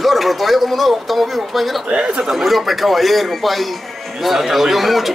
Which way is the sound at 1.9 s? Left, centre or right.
Right.